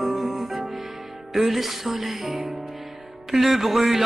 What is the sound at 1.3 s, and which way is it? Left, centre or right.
Music, centre.